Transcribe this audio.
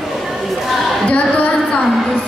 Jatuhan.